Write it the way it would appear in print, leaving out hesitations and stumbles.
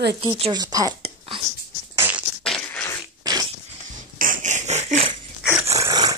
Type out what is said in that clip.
The teacher's pet.